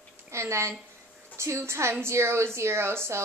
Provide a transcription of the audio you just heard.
And then 2 times 0 is 0, so